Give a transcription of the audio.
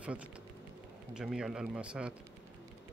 نفذت جميع الألماسات.